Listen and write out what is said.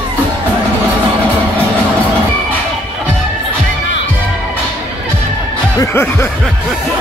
(no speech)